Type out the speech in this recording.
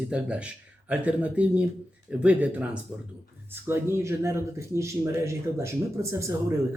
І так далі. Альтернативні види транспорту, складні інженерно-технічні мережі і так далі. Ми про це все говорили.